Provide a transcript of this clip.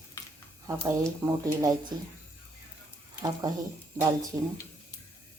हा काही मोठी इलायची, हा काही दालचिनी.